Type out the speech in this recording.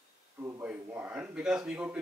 2 by 1, because we have to